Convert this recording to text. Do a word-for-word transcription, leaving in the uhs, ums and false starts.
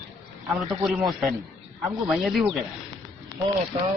আমরা তো করি মস্তানি, আমগো মাইয়া দিব কেন? হ, তাও।